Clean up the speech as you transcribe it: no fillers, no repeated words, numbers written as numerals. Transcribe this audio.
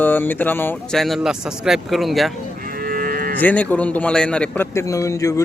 मित्रांनो, चॅनलला सबस्क्राईब करून घ्या, जेणेकरून तुम्हाला येणारे प्रत्येक नवीन जे.